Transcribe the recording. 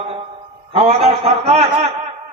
খাওয়া দাওয়া সরকার।